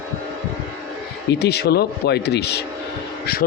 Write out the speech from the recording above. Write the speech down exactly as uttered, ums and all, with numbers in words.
ইতি শ্লোক পঁয়ত্রিশ।